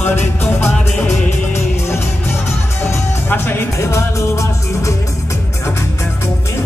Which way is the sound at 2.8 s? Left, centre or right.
Left.